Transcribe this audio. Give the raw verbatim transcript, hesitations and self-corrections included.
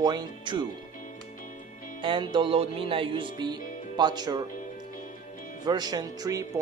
point two and download Mina U S B Patcher version three.